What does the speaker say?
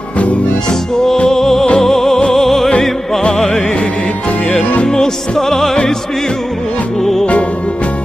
Kun soi vain tien mustalaisviulu tuo.